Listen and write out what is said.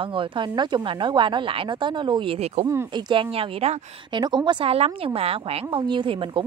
Mọi người. Thôi nói chung là nói qua nói lại, nói tới nói lui gì thì cũng y chang nhau vậy đó. Thì nó cũng có xa lắm, nhưng mà khoảng bao nhiêu thì mình cũng.